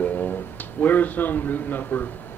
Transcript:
Where is Newton Upper?